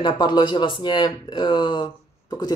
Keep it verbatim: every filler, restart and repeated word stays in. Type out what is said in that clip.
Napadlo, že vlastně pokud je